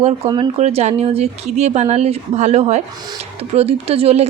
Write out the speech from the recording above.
Comment করে জানিও যে কী দিয়ে বানালে ভালো হয়। তো প্রদীপ তো জ্বলে।